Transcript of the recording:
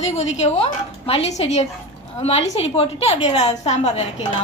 கொதிக்கவும் மல்லி செடி போட்டுட்டு அப்படியே சாம்பார் இறக்கிடலாம்.